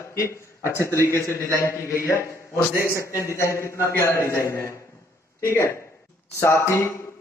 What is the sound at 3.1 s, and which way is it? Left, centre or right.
A man's voice, left.